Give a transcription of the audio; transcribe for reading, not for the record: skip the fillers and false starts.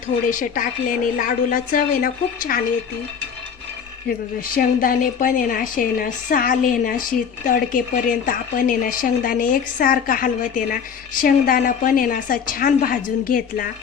थोडेसे टाकल्याने लाडूला चव आहे ना खूप छान येते. हे बघा, शेंगदाणे पण आहे ना असे आहे ना साल आहे ना अशी तडकेपर्यंत आपण आहे ना शेंगदाणे एकसारखा हलवत आहे ना शेंगदाणा पण आहे ना असा छान भाजून घेतला.